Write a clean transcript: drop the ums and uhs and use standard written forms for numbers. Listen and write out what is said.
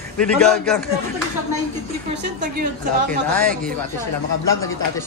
Lady Gaga. Ako sa 93% na gyud. Okay na ay, gili ko Ate Sheila. Maka-vlog na kita, Ate.